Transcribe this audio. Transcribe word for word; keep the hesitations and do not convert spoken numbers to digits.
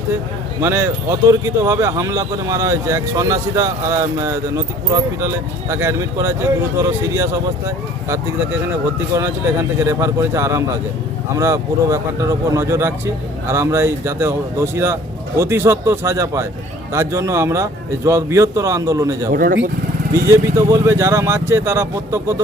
মানে অতর্কিতভাবে হামলা করে মারা হয়েছে। এক সন্ন্যাসীদা আর, উম, নতিবপুর হসপিটালে তাকে অ্যাডমিট করা হয়েছে গুরুতর সিরিয়াস অবস্থায়। কার্তিক দাকে এখানে ভর্তি করানো ছিল, এখান থেকে রেফার করেছে আরামবাগে। আমরা পুরো ব্যাপারটার ওপর নজর রাখছি, আর আমরা এই যাতে দোষীরা অতি সত্বর সাজা পায় তার জন্য আমরা এই জ- বৃহত্তর আন্দোলনে যাব। বিজেপি তো বলবে যারা মারছে তারা প্রত্যক্ষ।